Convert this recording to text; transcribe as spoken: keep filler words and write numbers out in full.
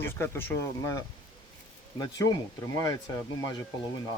Можу сказати, що на, на цьому тримається, ну, майже половина.